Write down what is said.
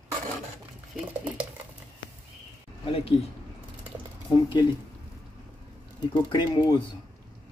Vai ter que ferver. Olha aqui como que ele ficou cremoso.